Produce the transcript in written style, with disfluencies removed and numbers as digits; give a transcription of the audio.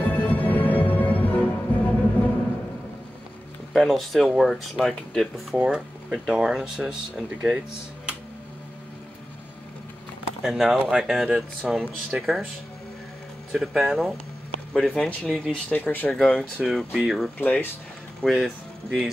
The panel still works like it did before with the harnesses and the gates. And now I added some stickers to the panel, but eventually these stickers are going to be replaced with these.